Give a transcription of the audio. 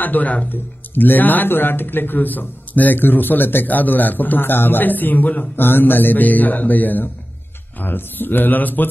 Adorarte. Kan adorartik le cruzo. Le cruzo leti' k adorartiko'ob tu k'aaba'. Jump'éel símbolo. Ándale, beyo', beyo', ¿no? La respuesta.